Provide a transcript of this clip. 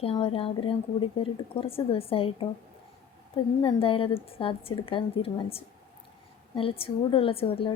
ആ ഒരാഗ്രഹം കൂടി കയറിയിട്ട് കുറച്ച് ദിവസമായിട്ടോ. അപ്പോൾ ഇന്ന് എന്തായാലും അത് സാധിച്ചെടുക്കാമെന്ന് തീരുമാനിച്ചു. നല്ല ചൂടുള്ള ചോറിലോട്ട്.